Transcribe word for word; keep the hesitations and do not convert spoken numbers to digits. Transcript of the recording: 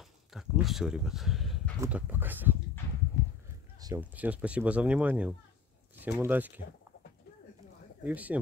Так, ну все, ребят. Вот так показал. Всем, всем спасибо за внимание. Всем удачки. И всем.